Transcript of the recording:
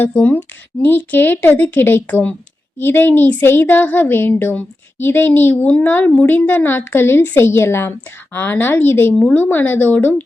நீ கேட்டது கிடைக்கும். இதை நீ செய்தாக வேண்டும். இதை நீ உன்னால் முடிந்த நாட்களில் செய்யலாம். ஆனால் இதை முழு மனதோடும்.